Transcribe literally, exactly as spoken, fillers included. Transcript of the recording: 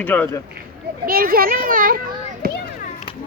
Gördüm. Bir canım var.